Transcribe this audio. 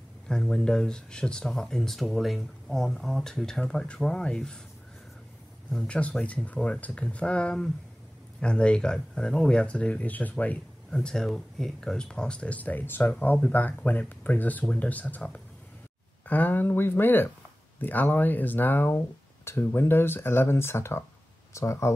And Windows should start installing on our 2 terabyte drive. I'm just waiting for it to confirm. And there you go. And then all we have to do is just wait until it goes past this stage. So I'll be back when it brings us to Windows setup. And we've made it. The Ally is now to Windows 11 setup. So I